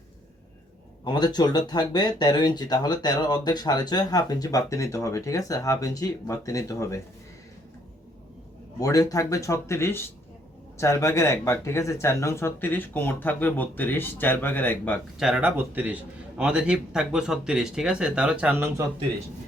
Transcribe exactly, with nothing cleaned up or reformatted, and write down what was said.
আমাদের শোল্ডার থাকবে তেরো ইঞ্চি, তাহলে তেরো অর্ধেক সাড়ে ছয়, হাফ ইঞ্চি বাড়তি নিতে হবে, ঠিক আছে? হাফ ইঞ্চি বাড়তি নিতে হবে। বডি থাকবে ছত্রিশ, চার ভাগের এক ভাগ, ঠিক আছে? চার নং ছত্রিশ। কোমর থাকবে বত্রিশ, চার ভাগের এক ভাগ, চারাটা বত্রিশ। আমাদের হিপ থাকবে ছত্রিশ, ঠিক আছে? তাহলে চার নং ছত্রিশ।